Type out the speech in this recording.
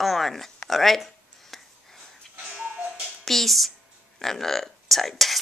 on. Alright? Peace. I'm not tired.